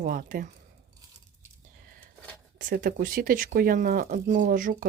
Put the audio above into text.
Це таку сіточку я на дно ложу.